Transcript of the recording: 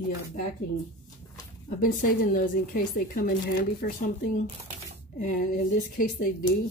The backing. I've been saving those in case they come in handy for something, and in this case they do.